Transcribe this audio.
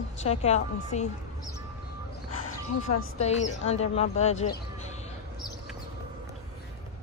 Check out and see if I stayed under my budget.